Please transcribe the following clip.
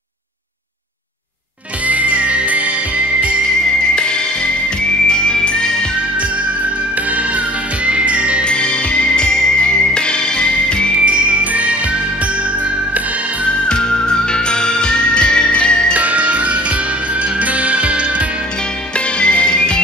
(no speech)